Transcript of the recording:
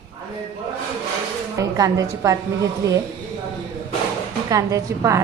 काही कांद्याची पात मी घेतली आहे. ही कांद्याची पात.